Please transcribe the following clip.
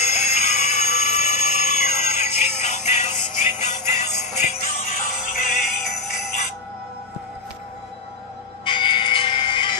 Jingle bells, jingle bells, jingle all the way.